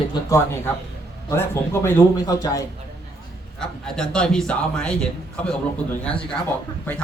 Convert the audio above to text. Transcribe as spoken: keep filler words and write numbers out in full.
เป็นก้อนๆเนี่ยครับตอนแรกผมก็ไม่รู้ไม่เข้าใจ ครับอาจารย์ต้อยพี่สาวเอามาให้เห็นเขาไปอบรมกับหน่วยงานราชการบอกไปทำ